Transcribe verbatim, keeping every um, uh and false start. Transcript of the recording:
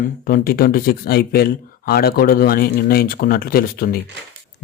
Twenty twenty six I P L ఆడకూడదు అని నిర్ణయించుకున్నట్లు తెలుస్తుంది.